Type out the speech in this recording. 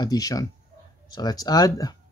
addition. So let's add.